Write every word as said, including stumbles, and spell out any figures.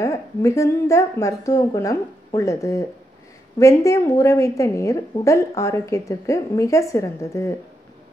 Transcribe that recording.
மிகுந்த மருத்துவ குணம் உள்ளது. வெந்தயம் ஊற வைத்த நீர் உடல் ஆரோக்கியத்திற்கு மிக சிறந்தது.